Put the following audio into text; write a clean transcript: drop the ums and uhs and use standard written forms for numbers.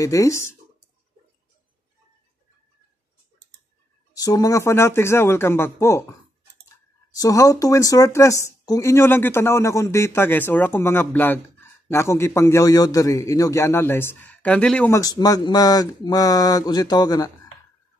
Days. So mga fanatics, welcome back po. So how to win Swertres? Kung inyo lang gyud tan-awon akong data guys or akong mga vlog na akong gipangyaw-yaw diri, inyo gi-analyze, kanang dili mo mag unsay tawag na.